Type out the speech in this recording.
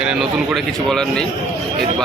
এখানে নতুন করে কিছু বলার নেই। এর।